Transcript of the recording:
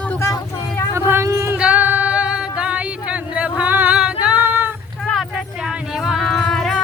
अभंग गाई चंद्रभागा सातत्या निवारा.